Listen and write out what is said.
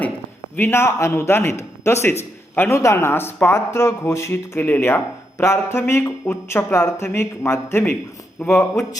विना अनुदानित तसेच अनुदानास पात्र घोषित केलेल्या प्राथमिक, उच्च प्राथमिक, माध्यमिक व उच्च.